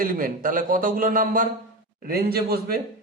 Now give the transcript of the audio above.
Element, তাহলে কতগুলো number রেঞ্জে বসবে?